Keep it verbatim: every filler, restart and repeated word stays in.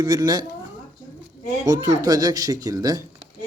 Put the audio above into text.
Birbirine oturtacak şekilde.